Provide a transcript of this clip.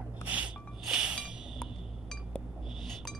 (no speech)